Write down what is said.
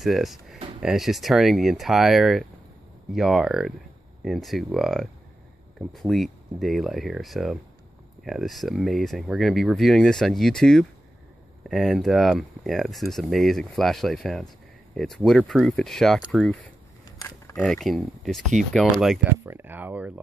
This, and it's just turning the entire yard into complete daylight here. So yeah, this is amazing. We're going to be reviewing this on YouTube, and yeah, this is amazing flashlight, fans. It's waterproof, it's shockproof, and it can just keep going like that for an hour long.